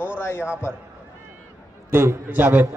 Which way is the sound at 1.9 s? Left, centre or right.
Right.